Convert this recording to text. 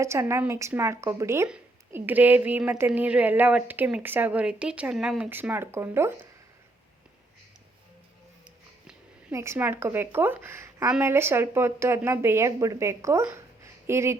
ಚೆನ್ನಾಗಿ mix ಮಾಡ್ಕೊಬಿಡಿ. Gravy ಮತ್ತು ನೀರು ಎಲ್ಲ ಒಟ್ಟಿಗೆ ಮಿಕ್ಸ್ ಆಗೋ ರೀತಿ ಚೆನ್ನಾಗಿ ಮಿಕ್ಸ್ ಮಾಡಿಕೊಂಡು ಮಿಕ್ಸ್ ಮಾಡ್ಕೋಬೇಕು. ಆಮೇಲೆ ಸ್ವಲ್ಪ ಹೊತ್ತು ಅದನ್ನ ಬೇಯಕ್ಕೆ ಬಿಡಬೇಕು. ಈ ರೀತಿ.